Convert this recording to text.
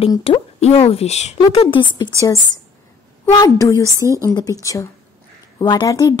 To your wish. Look at these pictures. What do you see in the picture? What are they